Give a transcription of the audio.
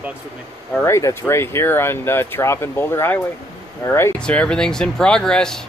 Bucks with me. All right, that's right here on Trop and Boulder Highway. All right, so everything's in progress.